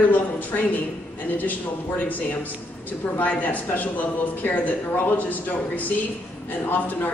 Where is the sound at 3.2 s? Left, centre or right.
Left.